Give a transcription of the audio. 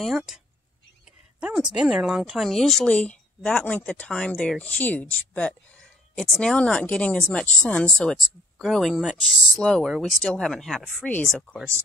That one's been there a long time. Usually that length of time they're huge, but it's now not getting as much sun, so it's growing much slower. We still haven't had a freeze, of course.